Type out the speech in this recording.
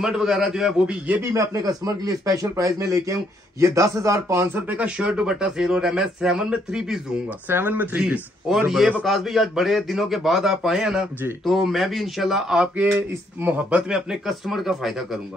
वगैरह जो है वो भी, ये भी मैं अपने कस्टमर के लिए स्पेशल प्राइस में लेके आऊं। ये 10,500 रुपए का शर्ट दुपट्टा सेल हो रहा है। मैं 7 में 3 पीस दूंगा। 7 में 3 पीस। और ये वकास भाई आज बड़े दिनों के बाद आप आए हैं ना जी, तो मैं भी इंशाल्लाह आपके इस मोहब्बत में अपने कस्टमर का फायदा करूंगा।